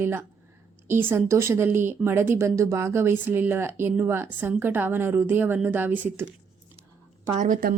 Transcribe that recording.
ಈ ಸಂತೋಷದಲ್ಲಿ ಮಡದಿ ಬಂದು ಭಾಗವಹಿಸಲಿಲ್ಲ ಎನ್ನುವ ಸಂಕಟ ಅವನ ಹೃದಯವನ್ನು ಧಾವಿಸಿತು. ಪಾರ್ವತಮ್ಮ.